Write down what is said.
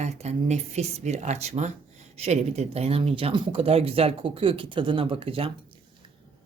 Zaten nefis bir açma. Şöyle bir de dayanamayacağım. O kadar güzel kokuyor ki tadına bakacağım.